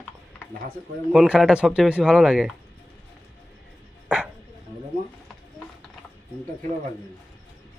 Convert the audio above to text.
কোন খেলাটা সবচেয়ে বেশি ভালো লাগে? বলো মা, কোনটা খেলা লাগে?